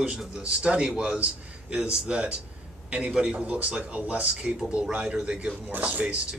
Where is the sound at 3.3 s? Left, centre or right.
Right.